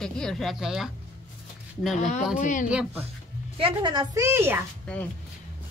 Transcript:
Aquí, o sea, allá. No le alcanza el tiempo. Siéntese en la silla. Sí.